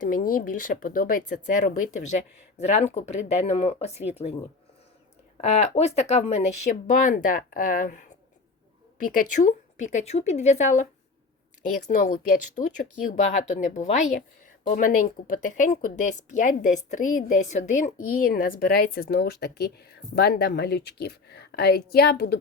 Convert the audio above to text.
Мені більше подобається це робити вже зранку при денному освітленні. Ось така в мене ще банда Пікачу. Пікачу підв'язала. Їх знову 5 штучок, їх багато не буває. Поманеньку, потихеньку, десь 5, десь 3, десь 1, і назбирається знову ж таки банда малючків. Я буду